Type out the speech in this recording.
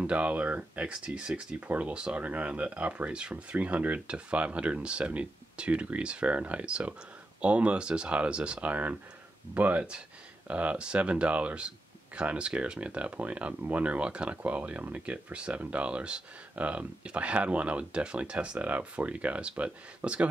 $XT60 portable soldering iron that operates from 300 to 572 degrees Fahrenheit. So almost as hot as this iron, but $7 kind of scares me at that point. I'm wondering what kind of quality I'm going to get for $7. If I had one, I would definitely test that out for you guys. But let's go